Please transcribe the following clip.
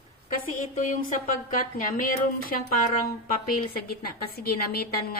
Kasi ito yung sa pagkat niya, meron siyang parang papel sa gitna kasi ginamitan nga.